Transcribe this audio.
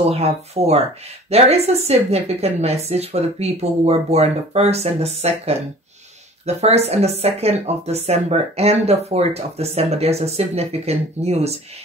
Have four. There is a significant message for the people who were born the 1st and the 2nd. The 1st and the 2nd of December and the 4th of December, there's a significant news.